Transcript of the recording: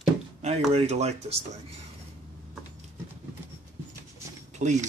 Now you're ready to light this thing. Please.